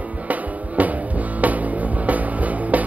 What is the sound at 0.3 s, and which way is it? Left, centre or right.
Music, right.